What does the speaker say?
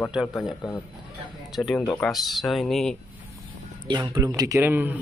Padahal banyak banget. Jadi untuk kelas H ini yang belum dikirim.